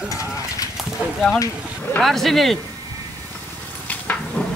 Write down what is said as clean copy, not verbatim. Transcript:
এখন দারচিনি।